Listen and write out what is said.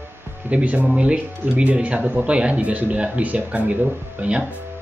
Kita bisa memilih lebih dari satu foto ya jika sudah disiapkan gitu banyak.